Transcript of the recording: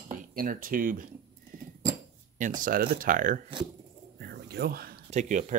The inner tube inside of the tire. There we go. Take you a pair.